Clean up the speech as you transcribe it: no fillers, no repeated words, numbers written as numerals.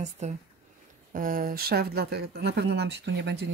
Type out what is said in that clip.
Szew, dlatego na pewno nam się tu nie będzie